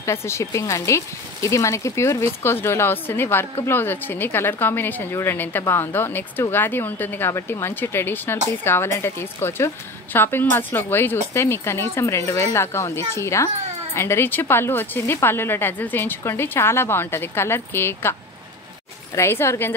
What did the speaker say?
Plus shipping అండి. ఇది మనకి ప్యూర్ విస్కోస్ డోలా వస్తుంది. వర్క్ బ్లౌజ్ వచ్చింది. కలర్ కాంబినేషన్ చూడండి ఎంత బాగుందో. నెక్స్ట్ ఉగాది ఉంటుంది కాబట్టి మంచి ట్రెడిషనల్ పీస్ కావాలంటే తీసుకోవచ్చు. షాపింగ్ మాల్స్లోకి పోయి చూస్తే మీకు కనీసం 2000 దాకా ఉంది చీర. అండ్ రిచ్ పళ్ళు వచ్చింది. పళ్ళులో టజిల్స్ వేయించుకోండి, చాలా బాగుంటుంది. కలర్ కేక రైస్ ఆర్గెన్జా.